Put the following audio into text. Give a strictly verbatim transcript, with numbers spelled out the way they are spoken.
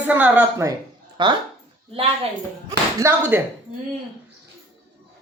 सणा राहत नाही हा. लागायलंय. लागू द्या. हम्म.